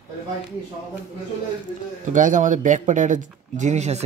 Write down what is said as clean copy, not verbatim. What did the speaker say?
তো গাইজ, আমাদের ব্যাক পার্টে একটা জিনিস আছে।